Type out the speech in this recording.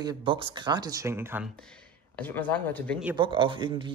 Box gratis schenken kann. Also ich würde mal sagen, Leute, wenn ihr Bock auf irgendwie